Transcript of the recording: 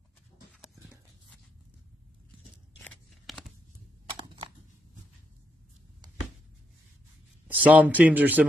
Some teams are similar.